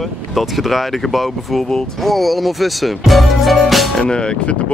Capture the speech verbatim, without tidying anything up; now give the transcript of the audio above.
Dat gedraaide gebouw bijvoorbeeld. Wow, allemaal vissen. En uh, ik vind de